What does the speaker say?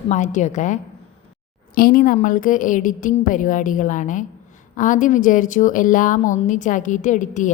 മാറ്റി വെക്കാം. ഇനി നമ്മൾക്ക് എഡിറ്റിംഗ് പരിപാടികളാണ്. ആദ്യം വിചാരിച്ചു എല്ലാം ഒന്നിച്ചാക്കിയിട്ട് എഡിറ്റ് ചെയ്യാം.